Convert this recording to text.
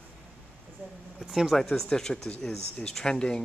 It seems like this district is trending.